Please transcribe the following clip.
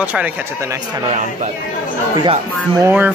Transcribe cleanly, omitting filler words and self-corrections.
I'll try to catch it the next time around, but we got more